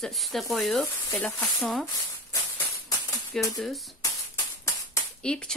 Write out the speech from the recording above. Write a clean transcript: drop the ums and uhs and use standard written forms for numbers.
Üstə qoyub belə fason. Gördünüz. İp.